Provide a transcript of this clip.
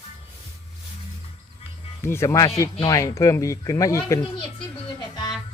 มีสมาชิกน้อยเพิ่มอีกขึ้นมาอีกเป็น โอ้ยมันเหียดซี่บือแถตา